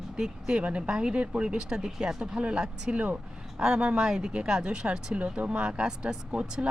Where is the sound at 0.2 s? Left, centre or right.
Centre.